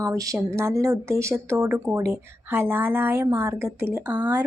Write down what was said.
ആവശ്യം നല്ല ഉദ്ദേശത്തോടു കൂടി ഹലാലായ മാർഗത്തിൽ.